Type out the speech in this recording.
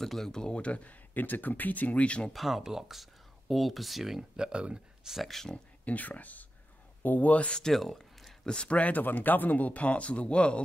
The global order into competing regional power blocs, all pursuing their own sectional interests. Or worse still, the spread of ungovernable parts of the world.